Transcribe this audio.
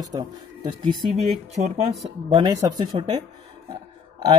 दोस्तों। तो किसी भी एक छोर पर बने सबसे छोटे।